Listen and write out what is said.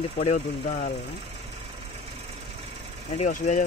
ପଡ଼ିବ ଦୁଲଦାଲ। ଟିକେ ଅସୁବିଧା।